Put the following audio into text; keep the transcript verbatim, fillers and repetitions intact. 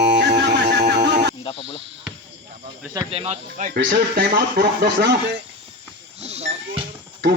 Shot clock pa, shot clock. No. Hindi pa bola. Reserve time out. Reserve timeout, Purok Dos now. Two.